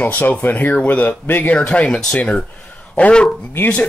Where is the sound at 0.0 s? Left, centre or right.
Left.